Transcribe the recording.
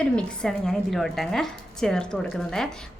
ഒരു മിക്സാണ് ഞാൻ ഇതിലോട്ടങ്ങ് ചേർത്ത് കൊടുക്കുന്നത്.